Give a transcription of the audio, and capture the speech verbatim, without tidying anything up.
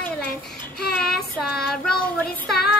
Thailand has a road.